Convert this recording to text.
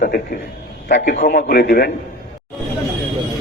তাকে ক্ষমা করে দিবেন।